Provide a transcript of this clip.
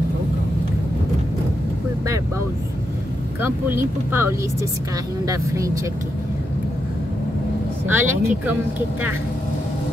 Rui Barbosa. Campo Limpo Paulista, esse carrinho da frente aqui. Olha aqui como que tá.